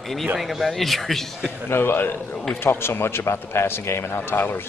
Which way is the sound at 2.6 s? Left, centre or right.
Left.